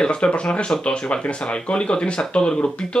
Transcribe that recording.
El resto de personajes son todos igual. Tienes al alcohólico, tienes a todo el grupito.